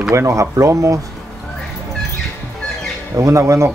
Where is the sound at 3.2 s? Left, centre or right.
Right.